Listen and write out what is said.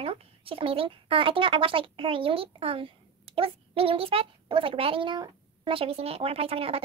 She's amazing. I think I watched like her Yoongi, it was Min Yoongi spread. It was like red, and you know, I'm not sure if you've seen it, or I'm probably talking about.